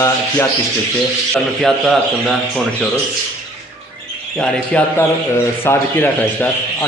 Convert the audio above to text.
Fiyat listesi. Fiyatlar hakkında konuşuyoruz. Yani fiyatlar sabit değil arkadaşlar.